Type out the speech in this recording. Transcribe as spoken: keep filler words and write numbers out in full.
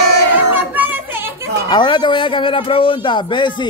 Ahora te voy a cambiar la pregunta, Bessie.